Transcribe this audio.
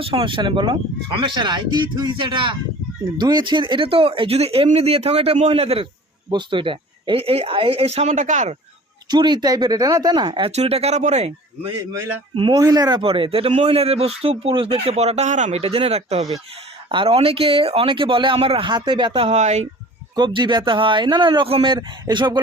সমস্যা নেই, বলো। সমস্যা নাই, দি থুইছে এটা। দুই এটা তো যদি এমনি দিয়ে থাকো, এটা মহিলাদের বস্তু। এটা এই এই এই- এই সামানটা কার? চুড়ি টাইপের এটা না, তাই না? এই চুড়িটা কারা পরে? মহিলা। মহিলারা পরে। তো এটা মহিলাদের বস্তু, পুরুষদেরকে পরাটা হারাম, এটা জেনে রাখতে হবে। আর অনেকে অনেকে বলে আমার হাতে ব্যথা হয়, কবজি ব্যথা হয়, নানান রকমের এসবগুলো।